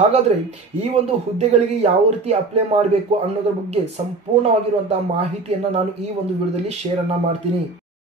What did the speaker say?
ಹಾಗಾದರೆ ಈ ಒಂದು ಹುದ್ದೆಗಳಿಗೆ ಯಾವ ರೀತಿ ಅಪ್ಲೈ ಮಾಡಬೇಕು ಅನ್ನೋದ್ರ ಬಗ್ಗೆ ಸಂಪೂರ್ಣವಾಗಿರುವಂತಹ ಮಾಹಿತಿಯನ್ನು ನಾನು ಈ ಒಂದು ವಿಡಿಯೋದಲ್ಲಿ ಶೇರನ್ನು ಮಾಡ್ತೀನಿ.